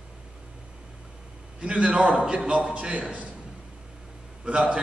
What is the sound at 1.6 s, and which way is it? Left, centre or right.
A man's voice, right.